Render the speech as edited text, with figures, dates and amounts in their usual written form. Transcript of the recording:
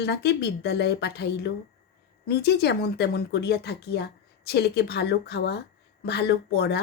খেলনাকে বিদ্যালয়ে পাঠাইল। নিজে যেমন তেমন করিয়া থাকিয়া ছেলেকে ভালো খাওয়া, ভালো পড়া।